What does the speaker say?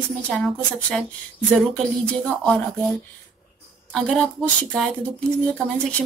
मेरे चैनल को सब्सक्राइब ज़रूर कर लीजिएगा और अगर आपको शिकायत है तो प्लीज़ मुझे कमेंट सेक्शन।